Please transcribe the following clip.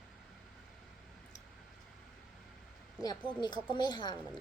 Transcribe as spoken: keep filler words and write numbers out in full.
เนี่ยพวกนี้เขาก็ไม่ห่างเหมือน